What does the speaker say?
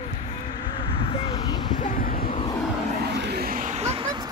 Let's